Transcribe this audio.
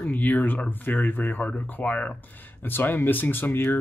Years are very, very hard to acquire. And so I am missing some years.